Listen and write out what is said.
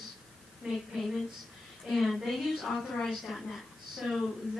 Make payments, and they use authorize.net. So.